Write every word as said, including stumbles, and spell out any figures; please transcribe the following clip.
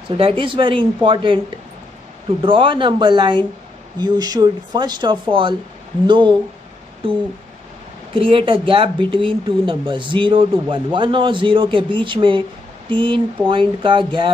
So that is very important. To draw a number line, you should first of all know to create a gap between two numbers, zero to one. one और zero के बीच में तीन point का gap.